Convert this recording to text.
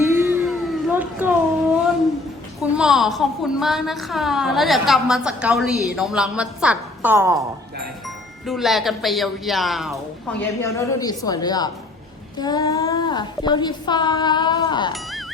รถก่อน คุณหมอขอบคุณมากนะคะ แล้วเดี๋ยวกลับมาจากเกาหลีนมลังมาจัดต่อ ได้ครับ ดูแลกันไปยาวๆ ของยายเพียวด้วยดูดิสวยเลยอ่ะ แก เพียวที่ฟ้า